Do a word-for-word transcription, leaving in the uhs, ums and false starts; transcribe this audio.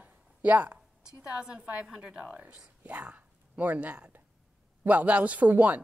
Yeah. two thousand five hundred dollars. Yeah, more than that. Well, that was for one.